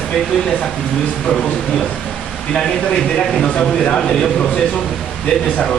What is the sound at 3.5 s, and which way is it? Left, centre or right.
Speech, left.